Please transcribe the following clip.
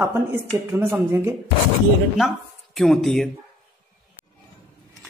अपन इस चैप्टर में समझेंगे कि ये घटना क्यों होती है।